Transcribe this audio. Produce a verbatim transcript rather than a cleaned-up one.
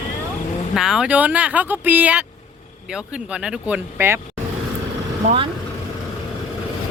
หนาวจนนะเขาก็เปียก เดี๋ยวขึ้นก่อนนะทุกคนแป๊บ หมอน